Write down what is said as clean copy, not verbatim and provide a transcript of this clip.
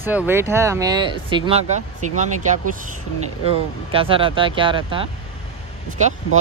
Wait है हमें sigma का, सिग्मा में क्या कुछ कैसा रहता है, क्या रहता है इसका। बहुत।